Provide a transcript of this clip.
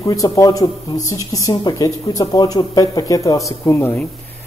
Които са повече от всички SYN пакети, които са повече от 5 пакета в секунда, нали?